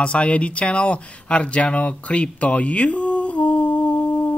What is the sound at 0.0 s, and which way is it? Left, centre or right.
Speech, left.